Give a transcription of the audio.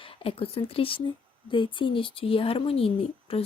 Екоцентричний, де цінністю є гармонійний.